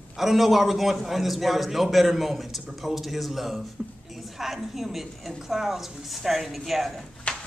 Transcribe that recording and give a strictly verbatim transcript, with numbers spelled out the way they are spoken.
I don't know why we're going on this. There is no better moment to propose to his love. It was hot and humid, and clouds were starting to gather.